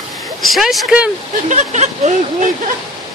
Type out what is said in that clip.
Şaşkın. Bak bak.